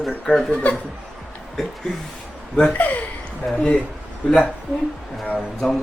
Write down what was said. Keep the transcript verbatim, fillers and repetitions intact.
कळते. बर, हे तुला अं, जाऊन.